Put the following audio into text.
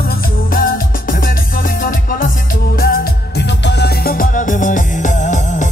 Sabrosura, mueve rico, rico, rico la cintura y no para, y no para de bailar.